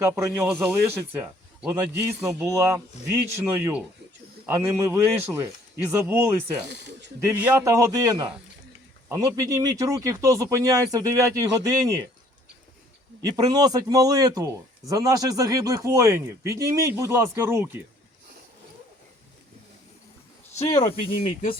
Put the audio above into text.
Яка про нього залишиться, вона дійсно була вічною, а не ми вийшли і забулися. 9-та година. Ану підніміть руки, хто зупиняється в 9-й годині і приносить молитву за наших загиблих воїнів. Підніміть, будь ласка, руки. Щиро підніміть, не.